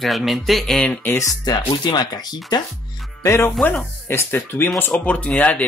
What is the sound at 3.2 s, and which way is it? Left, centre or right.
Speech, left.